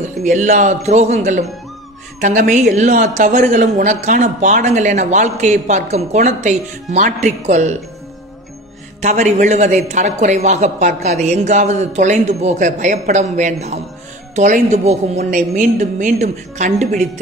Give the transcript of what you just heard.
எல்லா துரோகங்களும் தங்கமே, எல்லா தவறுகளும் உனக்கான பாடங்கள் என வாழ்க்கையை பார்க்கும் கோணத்தை மாற்றிக்கொள். தவறி விழுவதை தரக்குறைவாக பார்க்காத. எங்காவது தொலைந்து போக பயப்படவும் வேண்டாம். தொலைந்து போகும் உன்னை மீண்டும் மீண்டும் கண்டுபிடித்து.